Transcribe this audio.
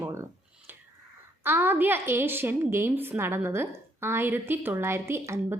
ആദ്യ Asian games നടന്നത് 1950.